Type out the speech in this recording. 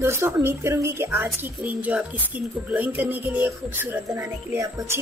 दोस्तों, उम्मीद करूंगी कि आज की क्रीम जो आपकी स्किन को ग्लोइंग करने के लिए, खूबसूरत बनाने के लिए आपको अच्छी।